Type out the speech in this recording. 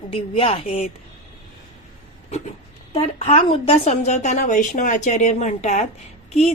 दिव्य आहेत. तर हा मुद्दा समजवताना वैष्णव आचार्य म्हणतात की